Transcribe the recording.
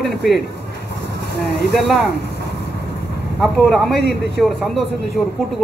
Period. இதெல்லாம் அப்போ ஒரு அமைதி இருந்துச்சு, ஒரு சந்தோஷம் இருந்துச்சு, ஒரு கூட்டு.